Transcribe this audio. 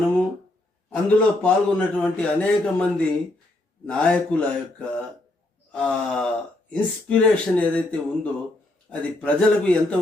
అందులో పాల్గొన్నటువంటి అనేక మంది నాయకుల యొక్క ఇన్స్పిరేషన్ ఏదైతే ఉందో అది ప్రజలకు ఎంత.